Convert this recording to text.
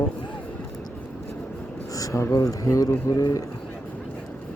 সাগর ঢেউর উপরে।